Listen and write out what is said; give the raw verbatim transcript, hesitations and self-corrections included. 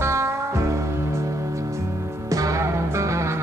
(no speech)